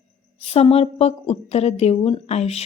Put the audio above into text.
समर्पक उत्तर देऊन आयुष्य.